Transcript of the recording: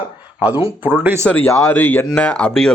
அதுவும் ப்ரொடியூசர் யார் என்ன அப்படிங்கிற.